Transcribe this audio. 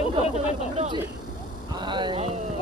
아이.